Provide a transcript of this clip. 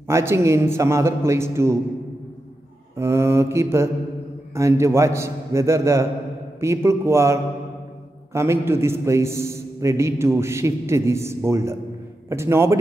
Watching in some other place to keep and watch whether the people who are coming to this place ready to shift this boulder. But nobody.